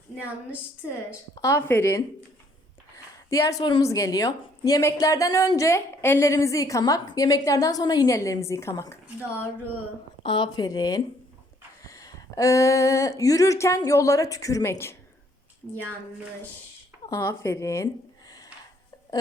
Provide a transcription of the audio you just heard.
Yanlıştır. Aferin. Diğer sorumuz geliyor. Yemeklerden önce ellerimizi yıkamak, yemeklerden sonra yine ellerimizi yıkamak. Doğru. Aferin. Yürürken yollara tükürmek. Yanlış. Aferin.